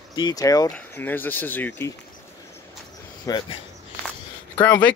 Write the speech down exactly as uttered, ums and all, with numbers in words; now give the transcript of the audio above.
Detailed, and there's the Suzuki. But Crown Vic.